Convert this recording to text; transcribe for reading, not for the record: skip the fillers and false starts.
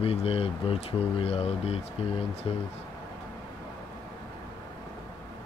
Layered virtual reality experiences.